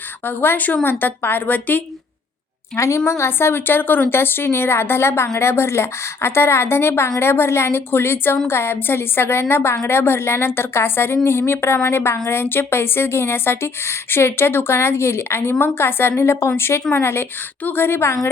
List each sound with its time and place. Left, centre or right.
0.3 s a woman's voice: left
2.7 s a woman's voice: left
3.1 s a woman's voice: left